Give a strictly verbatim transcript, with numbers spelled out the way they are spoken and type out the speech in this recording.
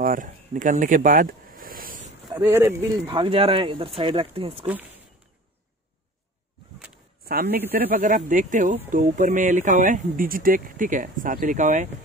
और निकालने के बाद अरे अरे बिल भाग जा रहा है, इधर साइड रखते हैं इसको। सामने की तरफ अगर आप देखते हो तो ऊपर में लिखा हुआ है डिजिटेक, ठीक है, साथ ही लिखा हुआ है।